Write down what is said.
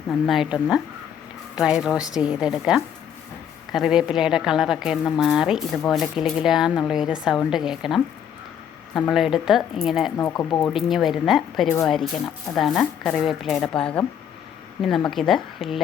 നന്നായിട്ടൊന്ന് dry roast ചെയ്തെടുക്കാം. കറിവേപ്പിലയുടെ കളറൊക്കെ ഒന്ന് മാറി ഇതുപോലെ കിലുകിലാന്നുള്ളൊരു സൗണ്ട് കേൾക്കണം. നമ്മളെടുത്ത് ഇങ്ങനെ നോക്കുമ്പോൾ ഒടിഞ്ഞു വരുന്ന പരുവമായിരിക്കണം. അതാണ് കറിവേപ്പിലയുടെ പാകം. ഇനി നമുക്കിത്